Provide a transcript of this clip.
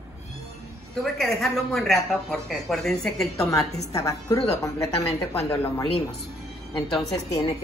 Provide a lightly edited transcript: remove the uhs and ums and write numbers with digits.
Tuve que dejarlo un buen rato porque acuérdense que el tomate estaba crudo completamente cuando lo molimos. Entonces tiene que